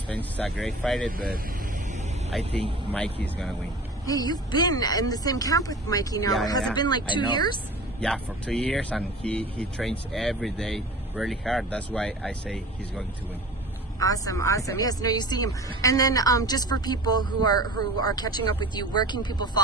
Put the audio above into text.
Spence is a great fighter, but I think Mikey is gonna win. Hey, you've been in the same camp with Mikey now. Has it been like 2 years? Yeah, for 2 years, and he trains every day really hard. That's why I say he's going to win. Awesome, awesome. Yes, no, you see him. And then just for people who are catching up with you, where can people follow?